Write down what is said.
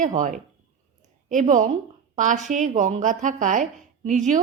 হয় এবং পাশে গঙ্গা থাকায় নিজেও।